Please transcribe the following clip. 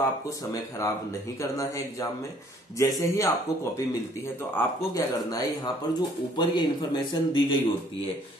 आपको समय खराब नहीं करना है एग्जाम में। जैसे ही आपको कॉपी मिलती है तो आपको क्या करना है, यहाँ पर जो ऊपर ये इंफॉर्मेशन दी गई होती है।